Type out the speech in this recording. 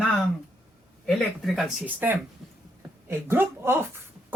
Ng electrical system. A group of